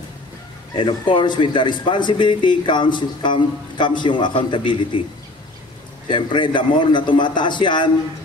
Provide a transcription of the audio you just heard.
And of course, with the responsibility comes yung accountability. Siyempre, the more na tumataas yan,